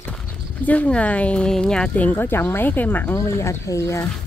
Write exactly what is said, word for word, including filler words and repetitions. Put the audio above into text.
Trước ngày nhà Tiền có trồng mấy cây mặn, bây giờ thì.